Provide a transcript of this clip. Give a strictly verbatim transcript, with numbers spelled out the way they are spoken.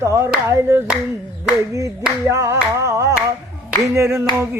তরাইল জিন্দেগি দিয়া দিনের নবী।